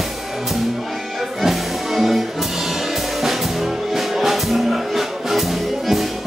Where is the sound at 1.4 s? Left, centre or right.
Centre.